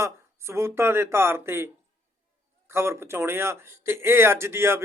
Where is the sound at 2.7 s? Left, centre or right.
Right.